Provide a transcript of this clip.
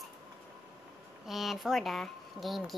And for the Game Gear.